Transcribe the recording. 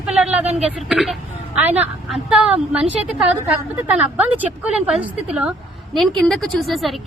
పిల్లలాగా గెసురుతుంటే ఆయన అంత మనిషి అయితే కాదు, కాకపోతే తన అబ్బాయిని చెప్పుకోలేని పరిస్థితిలో నేను కిందకు చూసేసరికి.